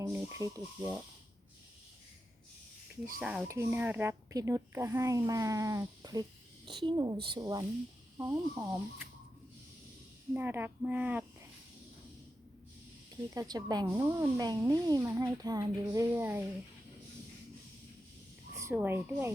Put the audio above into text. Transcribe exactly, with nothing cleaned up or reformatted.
ยังมีพริกอีกเยอะ พี่สาวที่น่ารักพี่นุชก็ให้มาพริกขี้หนูสวนหอมหอม น่ารักมาก พี่ก็จะแบ่งนู่นแบ่งนี่มาให้ทานอยู่เรื่อย สวยด้วย